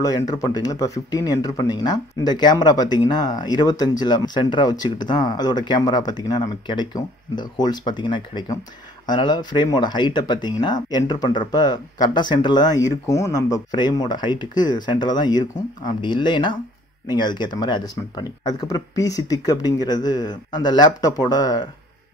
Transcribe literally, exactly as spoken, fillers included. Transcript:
Enter பண்ணுறீங்களா, இப்போ fifteen enter பண்ணிங்கன்னா இந்த கேமரா பார்த்தீங்கன்னா இருபத்தஞ்சில் சென்டராக வச்சுக்கிட்டு தான் அதோட கேமரா பார்த்தீங்கன்னா நமக்கு கிடைக்கும். இந்த ஹோல்ஸ் பார்த்தீங்கன்னா கிடைக்கும். அதனால் ஃப்ரேமோட ஹைட்டை பார்த்தீங்கன்னா என்ட்ரு பண்ணுறப்ப கரெக்டாக சென்டரில் தான் இருக்கும். நம்ம ஃப்ரேமோட ஹைட்டுக்கு சென்டரில் தான் இருக்கும். அப்படி இல்லைன்னா நீங்கள் அதுக்கேற்ற மாதிரி அட்ஜஸ்ட்மெண்ட் பண்ணி. அதுக்கப்புறம் பிசி திக் அப்படிங்கிறது அந்த லேப்டாப்போட